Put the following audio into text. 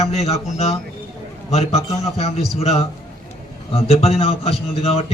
Family కాకుండా వారి పక్కన ఉన్న ఫ్యామిలీస్ కూడా దెబ్బతినే అవకాశం ఉంది కాబట్టి.